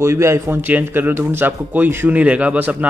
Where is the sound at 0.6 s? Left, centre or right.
Right.